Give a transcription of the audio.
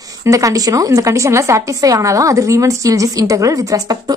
இந்த கண்டிஷனும் இந்த கண்டிஷன்ல சாட்டிஸ்ஃபை ஆனாதான் அது Riemann Stieltjes integral with respect to.